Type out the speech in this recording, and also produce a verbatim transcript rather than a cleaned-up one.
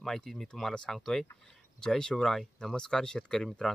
माहिती मी तुम्हाला सांगतोय. जय शिवराय. नमस्कार शेतकरी मित्रांनो.